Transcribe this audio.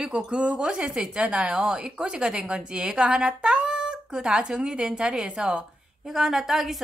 그리고 그곳에서 있잖아요. 잎꽂이가 된 건지 얘가 하나 딱 그 다 정리된 자리에서 얘가 하나 딱 있어.